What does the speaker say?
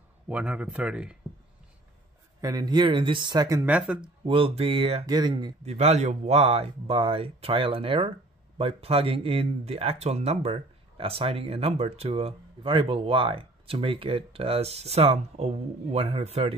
130. And in here, in this second method, we'll be getting the value of y by trial and error, by plugging in the actual number, assigning a number to a variable y to make it a sum of 130.